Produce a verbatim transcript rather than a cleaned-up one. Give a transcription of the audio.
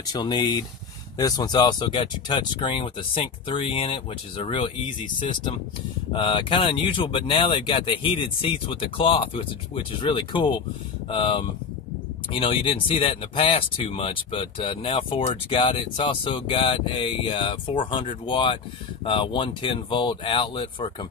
You'll need. This one's also got your touch screen with the Sync three in it, which is a real easy system. Uh, kind of unusual, but now they've got the heated seats with the cloth, which, which is really cool. Um, you know, you didn't see that in the past too much, but uh, now Ford's got it. It's also got a uh, four hundred watt, uh, one ten volt outlet for